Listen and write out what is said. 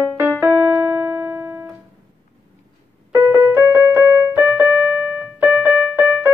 (no speech)